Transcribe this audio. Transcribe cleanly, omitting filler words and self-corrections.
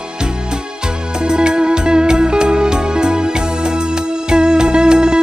(no speech)